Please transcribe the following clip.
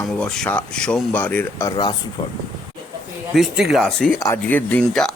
অমাবস্যা সোমবারের রাশিফল। বৃশ্চিক রাশি, আজকের দিনটা।